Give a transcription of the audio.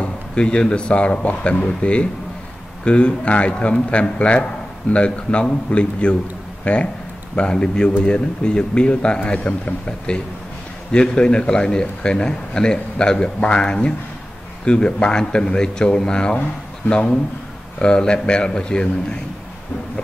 គឺយើងទៅសល់របស់តែមួយទេ គឺ item template នៅក្នុង list view ណាបាទ list view របស់យើងហ្នឹងគឺយើង build តែ item template ទេ។យើងឃើញនៅកន្លែងនេះឃើញណាអានេះដែលវាបាញគឺវាបាញទិន្នន័យចូលមកក្នុង label របស់យើងហ្នឹងឯង។